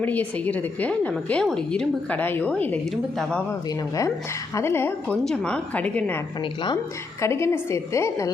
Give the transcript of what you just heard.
ரெமடியை செய்கிறதுக்கு நமக்கு ஒரு இரும்பு கடாயோ இல்லை இரும்பு தவாவோ வேணுங்க. அதில் கொஞ்சமாக கடுகெண்ணெய் ஆட் பண்ணிக்கலாம். கடுகெண்ணெய் சேர்த்து நல்லா